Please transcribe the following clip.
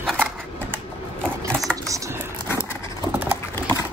I guess I just.